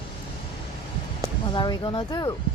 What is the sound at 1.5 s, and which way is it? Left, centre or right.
Speech, centre.